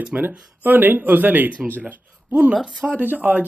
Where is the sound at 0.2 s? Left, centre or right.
Right.